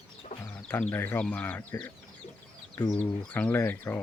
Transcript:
ท่านใดเข้ามา ดูครั้งแรกก็